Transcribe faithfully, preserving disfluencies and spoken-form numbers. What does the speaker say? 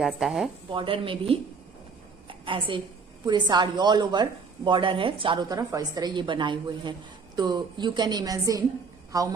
जाता है। बॉर्डर में भी ऐसे पूरे साड़ी all over border है चारों तरफ, और इस तरह ये बनाए हुए हैं। तो you can imagine how.